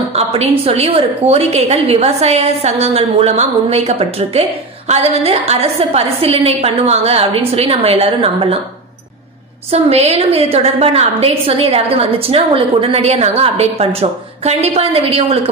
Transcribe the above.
அப்படின்னு சொல்லி ஒரு கோரிக்கைகள் விவசாய சங்கங்கள் மூலமா முன்வைக்கப்பட்டிருக்கு. அதை வந்து அரசு பரிசீலனை பண்ணுவாங்க அப்படின்னு சொல்லி நம்ம எல்லாரும் நம்பலாம். ஸோ மேலும் இது தொடர்பான அப்டேட்ஸ் வந்து ஏதாவது வந்துச்சுன்னா உங்களுக்கு உடனடியாக நாங்கள் அப்டேட் பண்றோம். கண்டிப்பா இந்த வீடியோ உங்களுக்கு